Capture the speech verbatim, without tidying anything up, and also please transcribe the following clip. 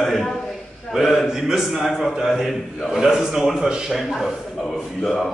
Dahin. Oder sie müssen einfach dahin. Ja, Und das ist eine Unverschämtheit. Aber viele haben.